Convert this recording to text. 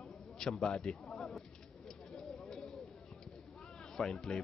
Kyambadde. Fine play.